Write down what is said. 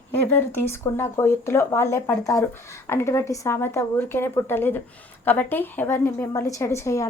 ఎవరు తీసుకున్న గోయత్తులో వాళ్ళే పడతారు అనేటువంటి సామెత ఊరికేనే పుట్టలేదు. కాబట్టి ఎవరిని మిమ్మల్ని చెడు చేయాలి.